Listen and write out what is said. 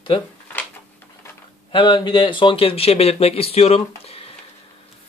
Hemen bir de son kez bir şey belirtmek istiyorum.